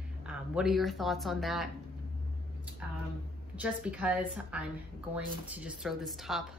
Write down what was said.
What are your thoughts on that? Just because I'm going to just throw this top